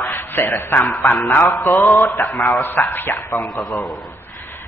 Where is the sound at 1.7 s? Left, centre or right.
Left.